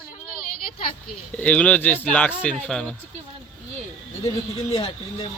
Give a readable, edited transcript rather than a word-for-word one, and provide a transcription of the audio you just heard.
লেগে থাকে। এগুলো যে লাক্স ইনফার্নো। হচ্ছে কি মানে ইয়ে। যদি ক্রিম দিয়ে, হ্যাঁ, ক্রিম দিয়ে।